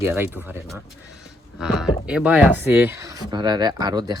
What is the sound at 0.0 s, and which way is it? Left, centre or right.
Speech, centre.